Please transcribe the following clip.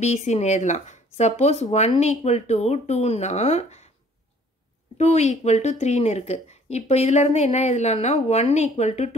பிசின்னு எழுதலாம். Suppose 1 equal to 2ன்னா 2 equal to 3ன்னு இருக்குது. இப்போ இதுலேருந்து என்ன எழுதலாம்னா 1 ஈக்குவல் டு